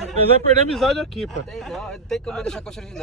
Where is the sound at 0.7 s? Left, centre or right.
Centre.